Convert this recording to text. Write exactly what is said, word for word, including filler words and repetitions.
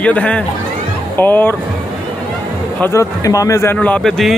हैं और हज़रत इमाम ज़ैनुल आबिदीन।